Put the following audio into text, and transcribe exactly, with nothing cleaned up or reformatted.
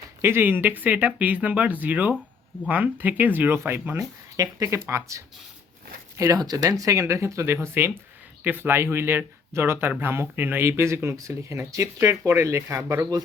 এই যে ইন্ডেক্সে এটা page number zero one থেকে জিরো ফাইভ, মানে এক থেকে পাঁচ, এটা হচ্ছে। দেন সেকেন্ডের ক্ষেত্রে দেখো সেম, একটি ফ্লাই হুইলের জড়তার ভ্রামক নির্ণয়, এই পেজে কোনো কিছু লিখে নাই। চিত্রের পরে লেখা, আবারও বলছি।